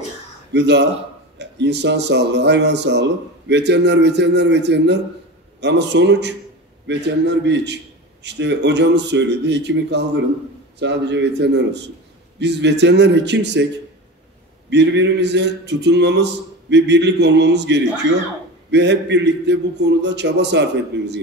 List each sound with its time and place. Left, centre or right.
0.5 s speech: right
14.7 s speech: right